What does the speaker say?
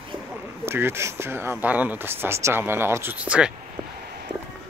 Тэгээд бараанууд бас зарж байгаа манай, орж үзцгээе.